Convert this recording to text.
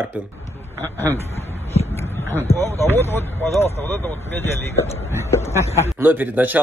Карпин. А вот, пожалуйста, вот это вот медиалига. Но перед началом